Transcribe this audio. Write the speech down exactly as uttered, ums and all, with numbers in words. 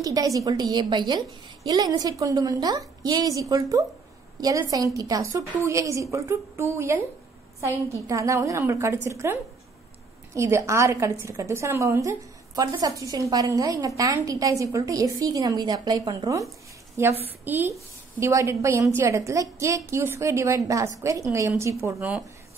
Theta is equal to A by L. இல்லை இந்த side கொண்டு வந்தா A is equal to L sin theta. So two A is equal to two L sin theta தான் வந்து நம்மளுக்கு கிடைச்சிருக்கிற இது ஆறு கிடைச்சிருக்கிறது. ஸோ நம்ம வந்து ஃபர்தர் சப்ஸ்டியூஷன் பாருங்க. இங்க tan theta is equal to எஃப்இக்கு நம்ம இதை அப்ளை பண்றோம். FE divided by MG இடத்துல K Q square divide by R square இங்க எம்ஜி போடுறோம்.